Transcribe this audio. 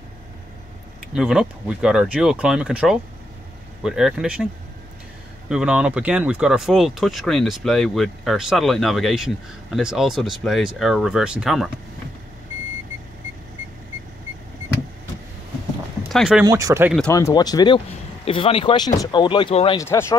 Moving up, we've got our dual climate control with air conditioning. Moving on up again, we've got our full touchscreen display with our satellite navigation, and this also displays our reversing camera. Thanks very much for taking the time to watch the video. If you have any questions or would like to arrange a test drive,